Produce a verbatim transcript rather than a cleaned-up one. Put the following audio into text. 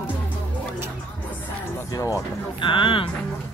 Una volta. Ah.